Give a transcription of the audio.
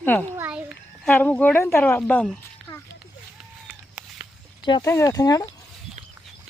હા, હારું, હું ગોડે ને તારો આવવાનું. ચોથે ચોથે હેડો.